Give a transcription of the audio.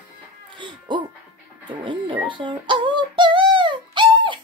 Oh, the windows are open!